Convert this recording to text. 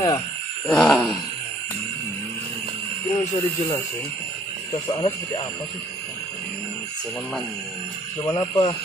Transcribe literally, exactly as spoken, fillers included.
Ya. Ini bisa dijelasin sosok Anda seperti apa sih? Siluman. Siluman apa?